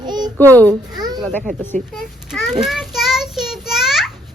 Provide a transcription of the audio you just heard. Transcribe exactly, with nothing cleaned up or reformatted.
কো দেখাইতেছি।